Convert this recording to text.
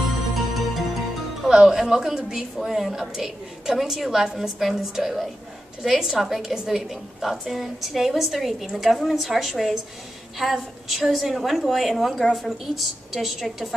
Hello, and welcome to B4N Update, coming to you live from Miss Brandon's doorway. Today's topic is the reaping. Thoughts, Erin? Today was the reaping. The government's harsh ways have chosen one boy and one girl from each district to fight.